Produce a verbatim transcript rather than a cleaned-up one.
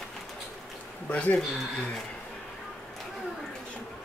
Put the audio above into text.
But see if yeah.